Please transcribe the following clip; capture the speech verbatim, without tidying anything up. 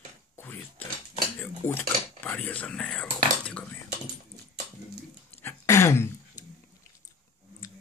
Курица или утка, порезанная ломтиками.